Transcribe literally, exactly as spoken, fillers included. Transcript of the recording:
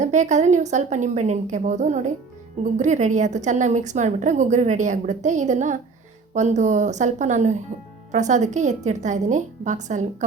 ಬೇಕಾದರೆ ನೀವು ಸ್ವಲ್ಪ ನಿಂಬೆಹಣ್ಣು ಹಿಂಡ್ಕೋಬೋದು. ನೋಡಿ, ಗುಗ್ಗರಿ ರೆಡಿ ಆಯಿತು. ಚೆನ್ನಾಗಿ ಮಿಕ್ಸ್ ಮಾಡಿಬಿಟ್ರೆ ಗುಗ್ಗರಿ ರೆಡಿ ಆಗಿಬಿಡುತ್ತೆ. ಇದನ್ನು ಒಂದು ಸ್ವಲ್ಪ ನಾನು ಪ್ರಸಾದಕ್ಕೆ ಎತ್ತಿಡ್ತಾ ಇದ್ದೀನಿ ಬಾಕ್ಸಲ್ಲಿ.